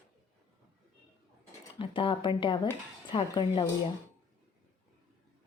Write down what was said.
आता आपण त्यावर झाकण लावूया.